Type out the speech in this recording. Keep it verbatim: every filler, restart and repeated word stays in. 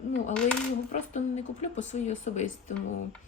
Ну, але я його просто не куплю по своїй особистому.